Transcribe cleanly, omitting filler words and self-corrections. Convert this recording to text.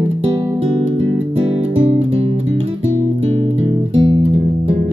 (no speech)